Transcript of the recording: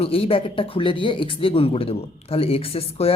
এই ব্র্যাকেটটা খুলে দিয়ে এক্স দিয়ে গুণ করে দেবো, তাহলে এক্স স্কোয়ার।